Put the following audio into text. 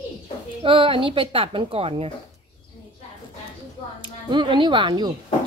เออ อันนี้ไปตัดมันก่อนไง อันนี้หวานอยู่